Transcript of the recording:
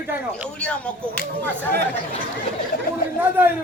இருக்காங்க. எப்படியா மொக்க ஒண்ணுமா சார்? உனக்கு என்னதான்?